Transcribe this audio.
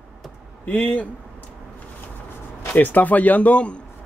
Y está fallando.